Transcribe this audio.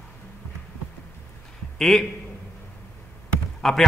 E apriamo.